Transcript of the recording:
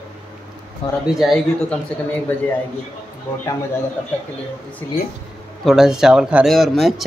और अभी जाएगी तो कम से कम 1 बजे आएगी, बहुत टाइम हो जाएगा तब तक के लिए, इसीलिए थोड़ा सा चावल खा रहे हैं। और मैं।